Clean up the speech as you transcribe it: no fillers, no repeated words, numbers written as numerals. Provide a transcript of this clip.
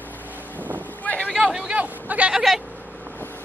Wait, here we go, here we go. Okay.